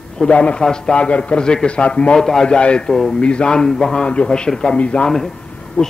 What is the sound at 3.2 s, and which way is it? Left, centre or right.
Speech, left.